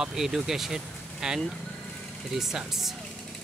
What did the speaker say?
Of Education and Research.